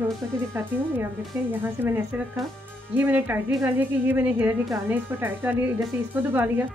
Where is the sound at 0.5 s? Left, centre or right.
Centre.